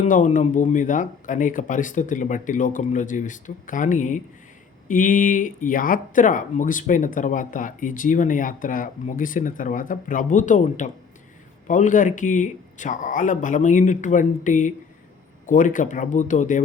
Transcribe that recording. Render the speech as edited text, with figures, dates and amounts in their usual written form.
ఉన్నాం భూమి మీద అనేక పరిస్థితులు బట్టి లోకంలో జీవిస్తూ. కానీ ఈ యాత్ర ముగిసిపోయిన తర్వాత, ఈ జీవన యాత్ర ముగిసిన తర్వాత ప్రభుతో ఉంటాం. పౌలు గారికి చాలా బలమైనటువంటి కోరిక ప్రభుతో.